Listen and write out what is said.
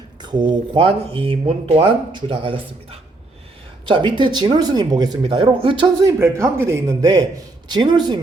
교관이문 또한 주장하셨습니다. 자, 밑에 진울스님 보겠습니다. 여러분, 의천스님 별표 한 개 돼 있는데 진울스님.